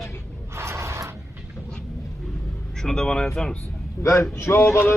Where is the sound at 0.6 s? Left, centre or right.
Right.